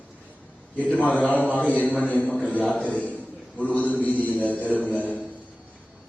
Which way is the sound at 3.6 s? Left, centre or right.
Left.